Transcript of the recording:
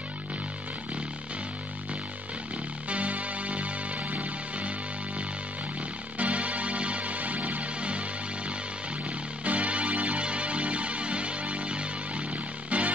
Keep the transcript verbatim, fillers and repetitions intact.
(no speech)